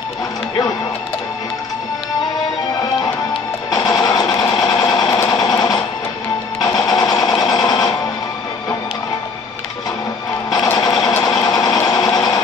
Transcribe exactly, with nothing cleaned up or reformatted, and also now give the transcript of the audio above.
Here we go.